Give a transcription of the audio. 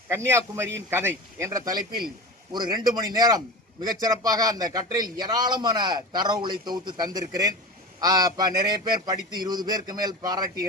கன்னியாகுமரியின் கதை என்ற தலைப்பில் ஒரு 2 மணி நேரம் மிகச்சிறப்பாக அந்த கட்டுரையில் ஏராளமான தரவுகளை தொகுத்து தந்திருக்கிறேன். நிறைய பேர் படித்து 20 பேருக்கு மேல் பாராட்டி.